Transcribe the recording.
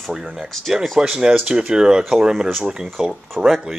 For your next. If you have any question as to if your colorimeter is working correctly,